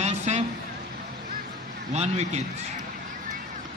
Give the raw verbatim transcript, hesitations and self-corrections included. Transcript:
Loss of one wicket.